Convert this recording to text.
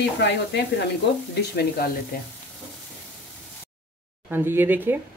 ये फ्राई होते हैं, फिर हम इनको डिश में निकाल लेते हैं। हाँ जी, ये देखिए।